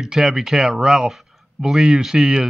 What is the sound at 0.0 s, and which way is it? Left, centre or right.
Speech, centre.